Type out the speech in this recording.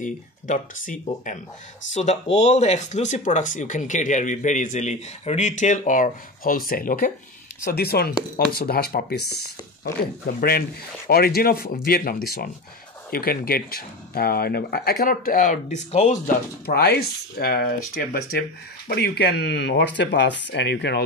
.com. So all the exclusive products you can get here very easily, retail or wholesale. Okay, so this one also the Hushpuppies. Okay, the brand origin of Vietnam. This one you can get. I cannot disclose the price step by step, but you can WhatsApp us and you can also.